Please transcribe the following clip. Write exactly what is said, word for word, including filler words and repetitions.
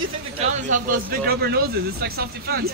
You think the clowns have those big rubber noses? It's like self-defense.